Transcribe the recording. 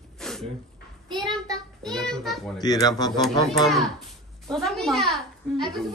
Tiram pam pam pam pam.